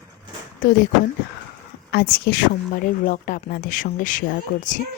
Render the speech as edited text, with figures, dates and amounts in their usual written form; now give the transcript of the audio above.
তো দেখুন, আজকে সোমবারের ব্লগটা আপনাদের সঙ্গে শেয়ার করছি।